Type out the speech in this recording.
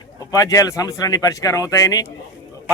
ఉపాధ్యాయుల సమస్యలన్నీ పరిష్కారం అవుతాయని.